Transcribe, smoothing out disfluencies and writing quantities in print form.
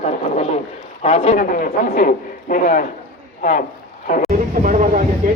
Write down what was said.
ಕಾರ್ಯಕ್ರಮದಲ್ಲಿ ಆಸೀನವನ್ನು ಸಲ್ಲಿಸಿ ಈಗ ನಿರೀಕ್ಷೆ ಮಾಡಬಾರ್ದು ಹಾಗೆ.